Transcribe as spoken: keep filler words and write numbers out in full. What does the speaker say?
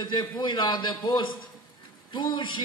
Te pui la adăpost, tu și